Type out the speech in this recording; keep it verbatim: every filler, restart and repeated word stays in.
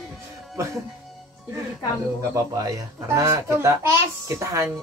Jadi di kampung. Aduh, nggak apa-apa ya, karena kita kita hanya.